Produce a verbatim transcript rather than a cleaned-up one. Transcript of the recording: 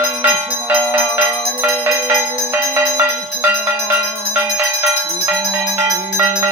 Krishna Hare Krishna Krishna.